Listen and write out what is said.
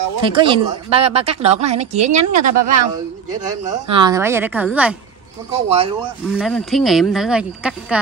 Thì có gì ba cắt đọt nó thì nó chĩa nhánh ra thôi ba phải không? Ừ, nó chĩa thêm nữa. Thì bây giờ để thử coi. Nó có hoài luôn á. Để mình thí nghiệm thử coi cắt.